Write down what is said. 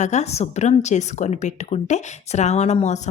శుభ్రం చేసుకొని పెట్టుకుంటే శ్రావణ మాసం.